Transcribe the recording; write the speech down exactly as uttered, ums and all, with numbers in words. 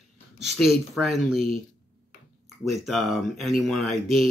Stayed friendly with um, anyone I dated.